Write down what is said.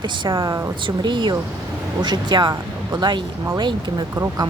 Оцю мрію у життя, бодай маленькими кроками.